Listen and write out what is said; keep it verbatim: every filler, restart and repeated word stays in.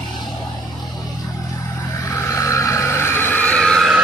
(no speech)